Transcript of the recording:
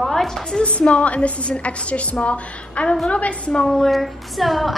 This is a small and this is an extra small. I'm a little bit smaller, so